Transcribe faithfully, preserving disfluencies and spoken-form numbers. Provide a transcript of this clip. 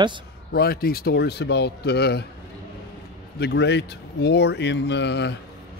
Yes. Writing stories about uh, the Great War in uh,